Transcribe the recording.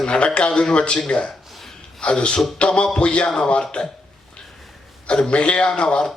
நடக்காதுன்னு வச்சுங்க, அது சுத்தமாக பொய்யான வார்த்தை, அது மிகையான வார்த்தை.